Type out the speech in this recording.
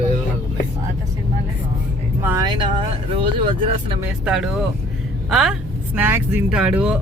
పాత సినిమాలే బాగుంటాయి. మా ఆయన రోజు వజ్రాసనం వేస్తాడు, స్నాక్స్ తింటాడు.